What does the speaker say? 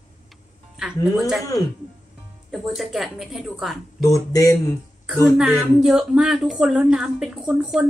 อ่ะเดี๋ยวโบจะแกะเม็ดให้ดูก่อน โดดเด่น คือน้ำเยอะมากทุกคนแล้วน้ำเป็นข้นๆ